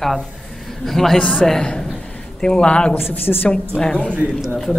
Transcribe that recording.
Mas tem um lago, você precisa ser um... Tudo dá um jeito, né?